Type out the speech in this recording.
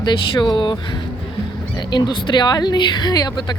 Дещо індустріальний, я би так.